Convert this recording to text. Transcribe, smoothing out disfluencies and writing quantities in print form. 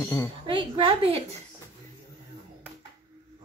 Wait, grab it.